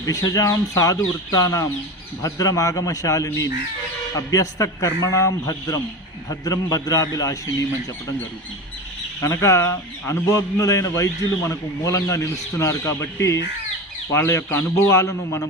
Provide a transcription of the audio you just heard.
భిషజాం సాధు వృత్తానాం భద్రమాగమశాలినీం అభ్యస్త కర్మణాం భద్రం భద్రం భద్రాభిలాషినీం అని చెప్పడం జరుగుతుంది. కనుక అనుభవజ్ఞులైన వైద్యులు మనకు మూలంగా నిలుస్తున్నారు కాబట్టి వాళ్ళ యొక్క అనుభవాలను మనం